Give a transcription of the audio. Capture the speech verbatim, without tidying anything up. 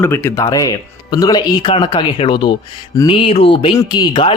ಬಿಟ್ಟಿದ್ದಾರೆ. ಬಂಧುಗಳೇ, ಈ ಕಾರಣಕ್ಕಾಗಿ ಹೇಳೋದು, ನೀರು, ಬೆಂಕಿ, ಗಾಳಿ.